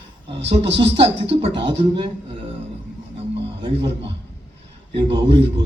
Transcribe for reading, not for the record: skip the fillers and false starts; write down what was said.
ಸ್ವಲ್ಪ ಸುಸ್ತಾಗ್ತಿತ್ತು. ಬಟ್ ಆದ್ರೂ ನಮ್ಮ ರವಿವರ್ಮ ಇರ್ಬೋದು, ಅವರು ಇರ್ಬೋದು.